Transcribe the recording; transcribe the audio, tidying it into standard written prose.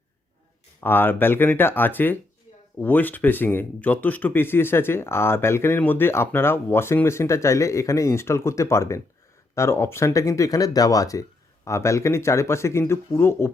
আর ব্যালকনিটা আছে ওয়েস্ট ফেসিংয়ে, যথেষ্ট স্পেসিয়াস আছে। আর ব্যালকনির মধ্যে আপনারা ওয়াশিং মেশিনটা চাইলে এখানে ইনস্টল করতে পারবেন, তার অপশানটা কিন্তু এখানে দেওয়া আছে। আর ব্যালকনির চারিপাশে কিন্তু পুরো।